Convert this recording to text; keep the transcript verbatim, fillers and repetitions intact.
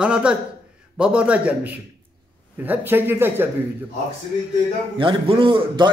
Anada babada gelmişim. Hep çekirdekle büyüdüm. Aksini iddia eden bu. Yani bunu da.